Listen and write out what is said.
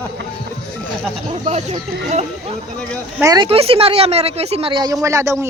May request si Maria, may request si Maria. Yung wala daw.